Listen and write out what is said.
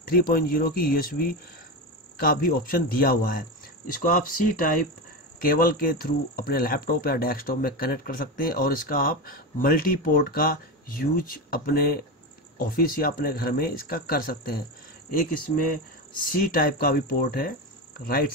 3.0 की USB का भी ऑप्शन दिया हुआ है। इसको आप C type cable के थ्रू अपने लैपटॉप या डेस्कटॉप में कनेक्ट कर सकते हैं और इसका आप मल्टी पोर्ट का यूज अपने ऑफिस या अपने घर में इसका कर सकते हैं। एक इसमें C type का भी पोर्ट है राइट।